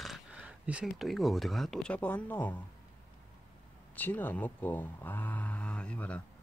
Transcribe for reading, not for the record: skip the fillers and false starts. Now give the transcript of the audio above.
이 새끼 또 이거 어디 가서 또 잡아왔노? 지는 안 먹고. 아, 이봐라.